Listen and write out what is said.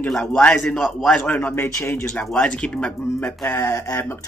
Like, why has Ole not made changes? Like, why is he keeping McTominay?